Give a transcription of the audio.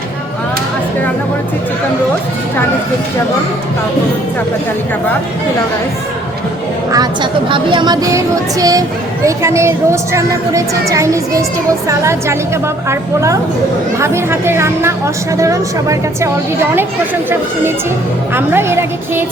আজকে রান্না করেছি chicken roast, Chinese vegetable, তারপর হচ্ছে আপনার জালি কাবাব, পোলাও রাইস। আচ্ছা, তো ভাবি আমাদের হচ্ছে এখানে রোস্ট রান্না করেছে, চাইনিজ ভেজিটেবল সালাদ, জালি কাবাব আর পোলাও। ভাবির হাতের রান্না অসাধারণ, সবার কাছে অলরেডি অনেক প্রশংসা শুনেছি, আমরা এর আগে খেয়েছি।